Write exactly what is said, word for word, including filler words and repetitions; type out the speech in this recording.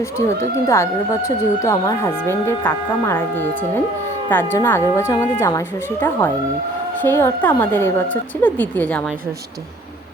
ষষ্ঠী হতো, কিন্তু আগের বছর যেহেতু আমার হাজব্যান্ডের কাকা মারা গিয়েছিলেন, তার জন্য আগের বছর আমাদের জামাই ষষ্ঠীটা হয়নি। সেই অর্থে আমাদের এবছর ছিল দ্বিতীয় জামাই ষষ্ঠী।